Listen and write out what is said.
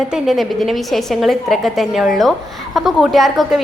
ഇന്നത്തെ എന്റെ നബിദിന വിശേഷങ്ങൾ ഇത്രയൊക്കെ തന്നെ ഉള്ളൂ. അപ്പോൾ കൂട്ടുകാർക്കൊക്കെ.